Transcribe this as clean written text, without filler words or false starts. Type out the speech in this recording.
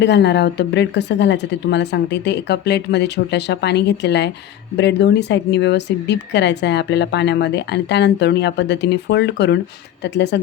घालणार आहोत. तर ब्रेड कसं घालायचं ते तुम्हाला सांगते. ते एका प्लेटमध्ये छोट्याशा पाणी घेतलेलं आहे. ब्रेड दोन्ही साईडनी व्यवस्थित डीप करायचं आहे आपल्याला पाण्यामध्ये आणि त्यानंतर या पद्धतीने फोल्ड करून त्यातल्या.